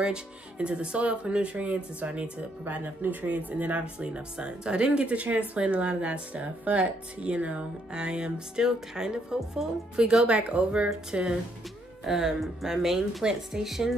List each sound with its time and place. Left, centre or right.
0.0 s speech: centre